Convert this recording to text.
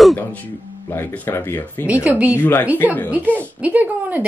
Don't you like? It's gonna be a female. We could be. You like females. We could go on a